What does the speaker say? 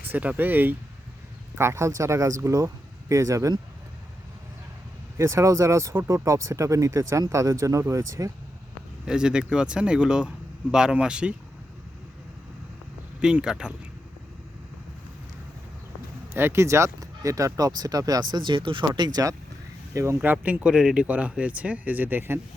সেটআপে এই কাঁঠাল চারা গাছগুলো পেয়ে যাবেন। এছাড়াও যারা ছোট টপ সেটআপে নিতে চান তাদের জন্য রয়েছে, এই যে দেখতে পাচ্ছেন, এগুলো 12 মাসি পিঙ্ক কাঁঠাল, একই জাত, এটা টপ সেটআপে আছে যেহেতু সঠিক জাত এবং গ্রাফটিং করে রেডি করা হয়েছে। এই যে দেখেন।